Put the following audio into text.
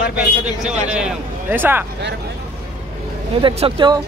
देखने वाले हैं। ऐसा ये देख सकते हो।